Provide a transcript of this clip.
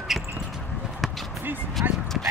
Peace.